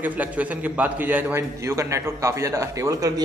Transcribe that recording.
Fluctuation की बात की जाए तो भाई जियो का नेटवर्क काफी ज्यादा स्टेबल कर दिया।